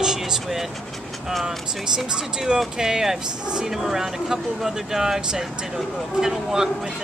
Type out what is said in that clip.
Issues with. So he seems to do okay. I've seen him around a couple of other dogs. I did a little kennel walk with